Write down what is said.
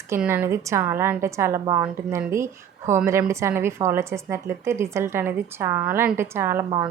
Skin అనేది చాలా అంటే చాలా బాగుంటుందండి. హోమ్ రెమెడీస్ అనేవి ఫాలో చేసినట్లయితే రిజల్ట్ అనేది చాలా అంటే చాలా బాగుంటుంది.